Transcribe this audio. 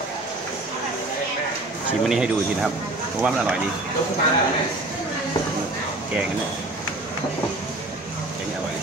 ชิมอันนี้ให้ดูอีกทีนะครับเพราะว่ามันอร่อยดี แกงอันนี้ แกงนี้อร่อยดี